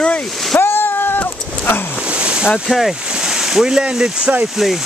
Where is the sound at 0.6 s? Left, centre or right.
Left.